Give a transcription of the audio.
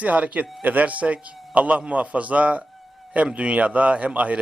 Hareket edersek Allah muhafaza hem dünyada hem ahirette.